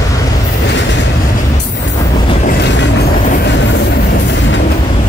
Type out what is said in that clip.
(no speech)